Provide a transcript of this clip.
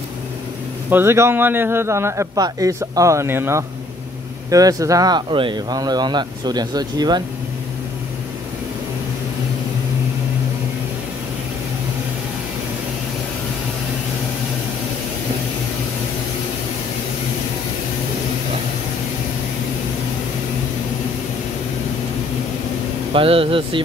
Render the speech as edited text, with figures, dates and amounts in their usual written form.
我是公关列车长的112年了，6月13号，瑞芳站15:47。白色是 C。